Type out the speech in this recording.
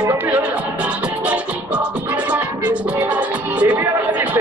Mira, mira. Y mira lo que dice.